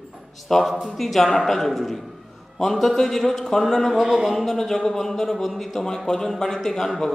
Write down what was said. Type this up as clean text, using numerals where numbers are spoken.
স্তব স্তুতি জানাটা জরুরি। অন্তত যে রোজ খণ্ডন ভব বন্দন জগবন্দন বন্দি তোমায় কজন বাড়িতে গান ভব।